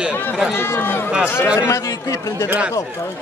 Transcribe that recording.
Bravissimo. Fermatevi qui e prendete la coppa.